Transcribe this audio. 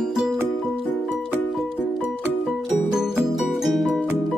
(no speech)